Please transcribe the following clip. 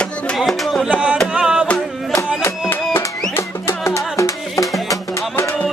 వీరులారా వందనం. విద్యార్థి అమరు.